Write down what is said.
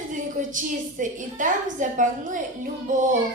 Серденько чисте, і там запанує любов.